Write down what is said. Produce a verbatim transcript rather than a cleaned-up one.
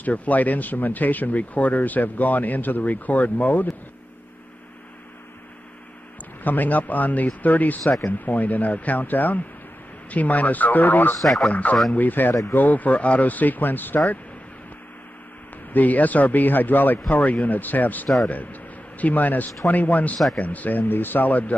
Flight instrumentation recorders have gone into the record mode. Coming up on the thirty second point in our countdown. T minus thirty seconds, and we've had a go for auto sequence start. The S R B hydraulic power units have started. T minus twenty-one seconds, and the solid